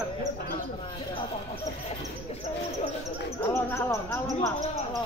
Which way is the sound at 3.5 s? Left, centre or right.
Centre.